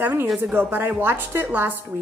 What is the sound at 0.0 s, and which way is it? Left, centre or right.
A woman's voice, right.